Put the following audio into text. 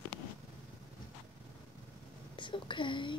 It's okay.